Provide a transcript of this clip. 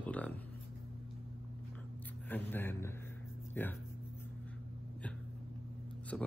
Hold on. And then, yeah. So.